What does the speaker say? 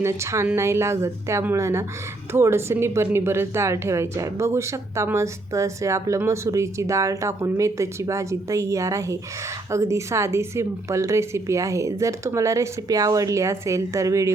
छान नाही लागत, त्यामुळं ना थोडंसं निबर निबरच डाळ ठेवायची आहे. बघू शकता मस्त असे आपलं मसुरीची डाळ टाकून मेथीची भाजी तयार आहे. अगदी साधी सिंपल रेसिपी आहे. जर तुम्हाला रेसिपी आवडली असेल तर व्हिडिओ.